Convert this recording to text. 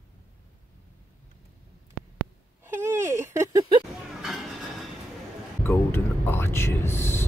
Hey! Golden Arches.